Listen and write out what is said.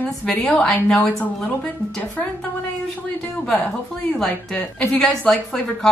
This video, I know it's a little bit different than what I usually do, but hopefully you liked it. If you guys like flavored